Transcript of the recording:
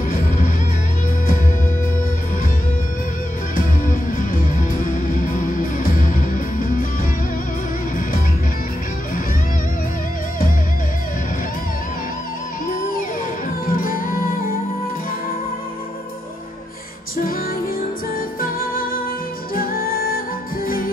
Moving away, trying to find a place.